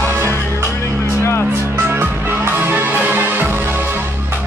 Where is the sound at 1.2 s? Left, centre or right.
Left.